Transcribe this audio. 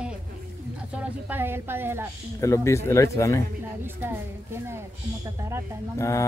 Solo así para él, padece la vista también. La vista tiene como catarata, ¿no? Ah.